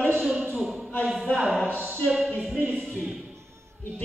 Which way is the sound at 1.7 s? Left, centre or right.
Right.